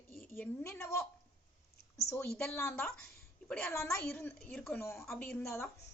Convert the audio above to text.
என்னென்னவோ. ஸோ இதெல்லாம் தான், இப்படியெல்லாம் தான் இருக்கணும். அப்படி இருந்தால் தான்.